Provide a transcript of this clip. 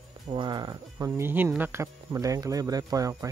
เพราะว่ามันมีหินนักครับ แมลงก็เลยบ่ได้ปล่อยออกไป